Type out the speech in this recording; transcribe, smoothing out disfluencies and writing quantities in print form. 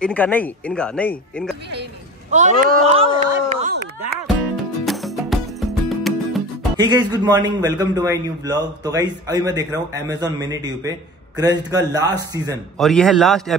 इनका नहीं, इनका नहीं, इनका। Hey guys, good morning, welcome to my new blog. तो गाइस अभी मैं देख रहा हूँ Amazon mini TV पे क्रश्ड का लास्ट सीजन और यह है लास्ट।